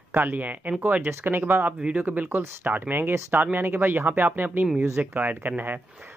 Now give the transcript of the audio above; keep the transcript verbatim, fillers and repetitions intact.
कर लिए हैं। इनको एडजस्ट करने के बाद आप वीडियो के बिल्कुल स्टार्ट में आएंगे। स्टार्ट में आने के बाद यहाँ पे आपने अपनी म्यूज़िक को ऐड करना है।